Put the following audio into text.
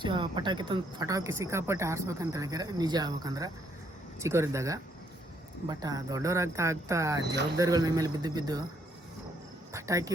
ಪಟಾಕಿ ತಂದು ಪಟಾಕಿ ಸಿಕ್ಕಾಪಟ್ಟೆ ಹಾರಿಸ್ಬೇಕಂತ ಹೇಳಿದ್ರೆ ನಿಜ ಆಗ್ಬೇಕಂದ್ರೆ ಚಿಕ್ಕವರಿದ್ದಾಗ. ಬಟ್ ದೊಡ್ಡವರಾಗ್ತಾ ಆಗ್ತಾ ಜವಾಬ್ದಾರಿಗಳ ಮೈ ಮೇಲೆ ಬಿದ್ದು ಬಿದ್ದು ಪಟಾಕಿ.